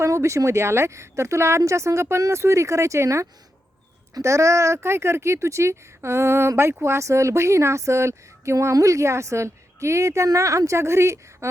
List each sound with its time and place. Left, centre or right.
0.0 s speech: right